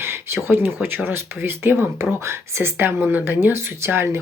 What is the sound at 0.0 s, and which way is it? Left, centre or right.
Speech, right.